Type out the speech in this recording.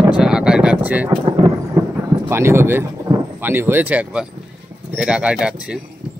আচ্ছা, আকাশ ডাকছে, পানি হবে, পানি হয়েছে একবার, ফের আকাশ ডাকছে।